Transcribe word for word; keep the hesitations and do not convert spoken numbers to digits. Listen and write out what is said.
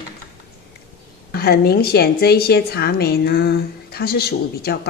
很明显，这一些茶梅呢，它是属于比较高。